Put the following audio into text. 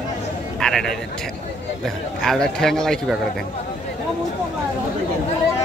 আর এটা ঠ্যাংলাই কিবা করে দেন।